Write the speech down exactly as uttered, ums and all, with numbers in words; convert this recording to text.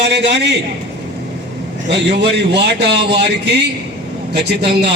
కానీ ఎవరి వాటా వారికి ఖచ్చితంగా.